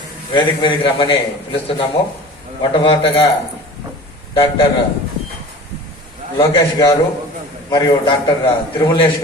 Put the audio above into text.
వేదిక మీదకి రమ్మని పిలుస్తున్నాము. మొట్టమొదటగా డాక్టర్ లోకేష్ గారు మరియు డాక్టర్ తిరుమలేష్.